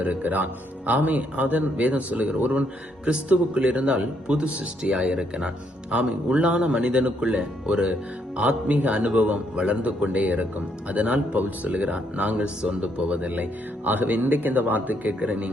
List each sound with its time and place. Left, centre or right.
0.0 s a man's voice: right
15.2 s a man's voice: right